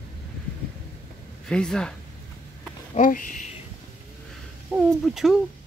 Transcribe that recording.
Feyza. Ay. O bu.